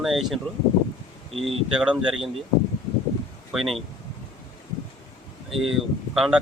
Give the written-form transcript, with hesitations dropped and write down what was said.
వేసిండ్రు, ఈ తెగడం జరిగింది, పోయినాయి. ఈ కాండ.